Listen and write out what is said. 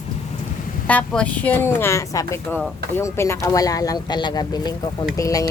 Tapos yun nga, sabi ko, yung pinakawala lang talaga bilhin ko, kunti lang.